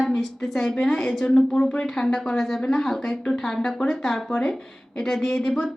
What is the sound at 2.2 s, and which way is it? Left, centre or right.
A woman's voice, centre.